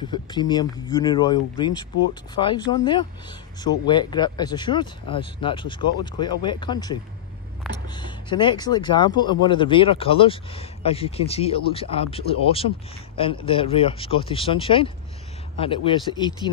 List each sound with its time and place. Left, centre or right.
0.1 s speech: centre